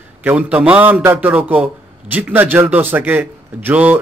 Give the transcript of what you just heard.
कि उन तमाम डॉक्टरों को जितना जल्द हो सके जो।